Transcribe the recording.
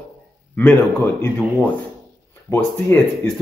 men of God in the world. But still yet, he's still